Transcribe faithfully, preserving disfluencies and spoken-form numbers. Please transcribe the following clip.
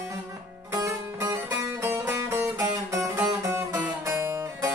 (no speech)